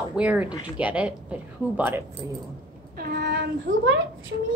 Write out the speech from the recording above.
Where did you get it, but who bought it for you? Who bought it for me?